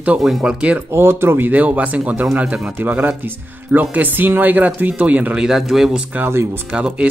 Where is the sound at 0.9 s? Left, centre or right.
Right; by 6.0 s centre.